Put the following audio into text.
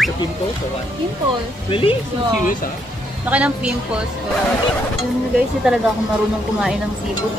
The pimples or what? Pimples. Really? So serious ah? Laki ng pimples ko. Alam niyo guys, hindi talaga ako marunong kumain ng seafood.